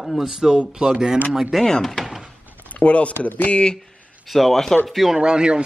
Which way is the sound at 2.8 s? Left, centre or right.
Left.